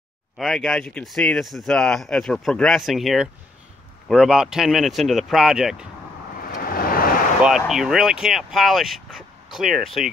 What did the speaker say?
All right, guys, you can see this is, as we're progressing here, we're about 10 minutes into the project. But you really can't polish clear, so you